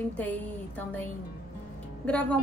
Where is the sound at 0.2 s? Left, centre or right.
Centre.